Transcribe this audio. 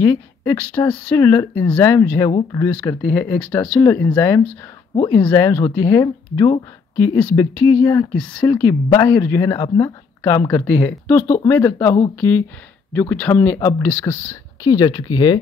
ये extra cellular enzyme जो है वो प्रोड्यूस करती है। Extra cellular enzymes वो एंजाइम्स होती है जो कि इस बैक्टीरिया की सेल के बाहर जो है ना अपना काम करती है। दोस्तों, उम्मीद रखता हूँ कि जो कुछ हमने अब डिस्कस की जा चुकी है।